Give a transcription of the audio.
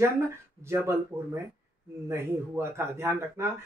जन्म जबलपुर में नहीं हुआ था, ध्यान रखना।